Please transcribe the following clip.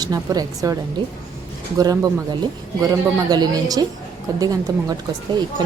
Krishnapur X road అండి. గుర్రంబొమ్మ గల్లి నుంచి కొద్దిగంత ముంగటికి వస్తే ఇక్కడ.